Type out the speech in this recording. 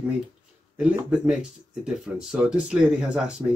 Me, a little bit makes a difference. So this lady has asked me